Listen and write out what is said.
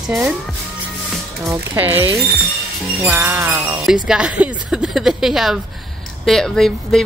Okay. Wow. These guys, they've